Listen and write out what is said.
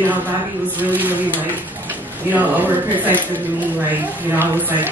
You know, Bobby was really, really like, you know, overprotective of me. Like, you know, I was like